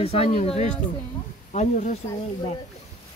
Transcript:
Es año y resto. Sí. Año y resto con él, va.